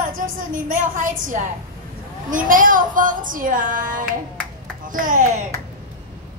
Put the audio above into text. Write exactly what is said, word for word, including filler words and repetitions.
就是你没有嗨起来，你没有疯起来，对。